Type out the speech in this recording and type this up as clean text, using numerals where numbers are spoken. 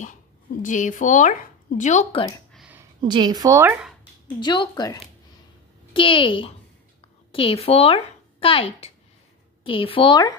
J for joker, J for joker. K, K for kite, K for